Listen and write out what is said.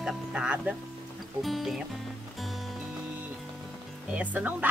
Decapitada há pouco tempo. E essa não dá.